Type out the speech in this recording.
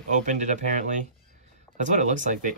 Opened it apparently. That's what it looks like. They